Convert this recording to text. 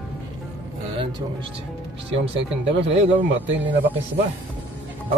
ها أنتم شتيهم ساكن دابا في العيد، دابا مغطين لينا باقي الصباح.